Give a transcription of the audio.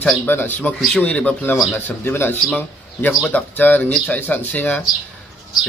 Cha·enba na·simang kusi ong·e re·bapilna man·achim. Indiba na·simang iakoba dakja, ringe cha·esa an·senga.